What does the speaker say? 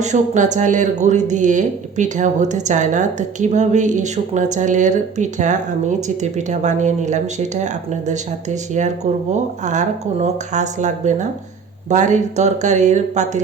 শুকনা চালের গুঁড়ি দিয়ে পিঠা হতে চায় না, তো কিভাবে এই শুকনা চালের পিঠা আমি চিতই পিঠা বানিয়ে নিলাম সেটা আপনাদের সাথে শেয়ার করব। আর কোনো খাস লাগবে না, বাড়ির তরকারির পাতিল।